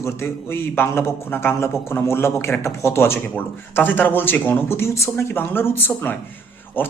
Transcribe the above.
করতে ওই বাংলা পক্ষ না কাংলা পক্ষ না মোল্লা পক্ষের একটা ফতোয়া চোখে পড়লো। তাতে তারা বলছে গণপতি উৎসব নাকি বাংলার উৎসব নয়।